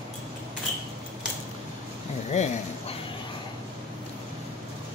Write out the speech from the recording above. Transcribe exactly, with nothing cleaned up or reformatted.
All right.